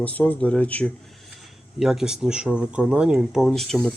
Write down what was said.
Насос, до речі, якіснішого виконання, він повністю.